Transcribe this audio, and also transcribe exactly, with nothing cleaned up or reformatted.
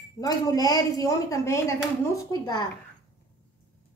Nós mulheres e homens também devemos nos cuidar.